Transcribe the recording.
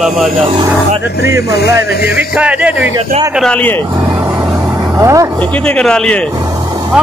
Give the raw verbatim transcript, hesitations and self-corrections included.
माशाअल्लाह। अच्छा, त्री मन लाए जी विखा है डेढ़ वीघा त्रै करा लिए। हां, ये कितने करा लिए?